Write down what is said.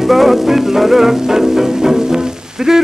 (no speech)